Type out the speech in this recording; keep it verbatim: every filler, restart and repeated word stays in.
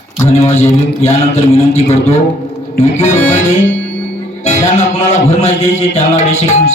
धन्यवाद, जय भीम. यानंतर विनंती करतो विकी लोखंडे, ज्यांना कुणाला फरमाईश द्यायची त्यांना बेसिक.